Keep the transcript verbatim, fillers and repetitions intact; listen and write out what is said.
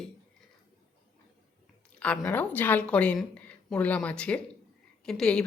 আপনারাও ঝাল করেন মোরলা মাছের, কিন্তু এই।